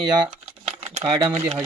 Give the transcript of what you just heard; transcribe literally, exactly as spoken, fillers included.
या कार्डामध्ये.